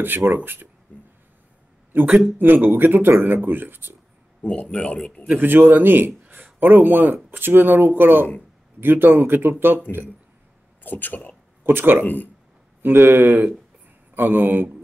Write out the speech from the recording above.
しばらくして。なんか受け取ったら連絡来るじゃん、普通。まあね、ありがとう。で、藤原に、あれお前、口笛なろうから牛タン受け取ったって。こっちから。こっちから。で、